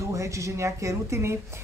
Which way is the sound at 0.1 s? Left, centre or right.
Right.